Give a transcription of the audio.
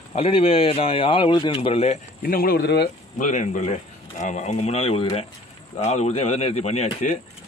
Already நான் ஆளை உழுதுட்டேன் நண்பர்களே, இன்னும் கூட ஒரு தடவை உழுகிறேன் நண்பர்களே. ஆமாம், அவங்க முன்னாலே உழுகிறேன். ஆள் உழுதேன், விதை நேர்த்தி பண்ணியாச்சு.